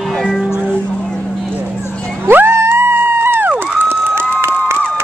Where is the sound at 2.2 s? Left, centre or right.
Right.